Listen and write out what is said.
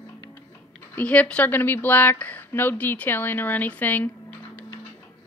The hips are going to be black, no detailing or anything.